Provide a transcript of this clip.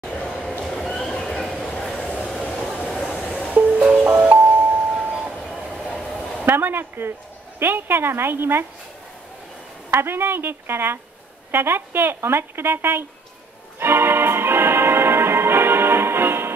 まもなく電車が参ります。危ないですから下がってお待ちください。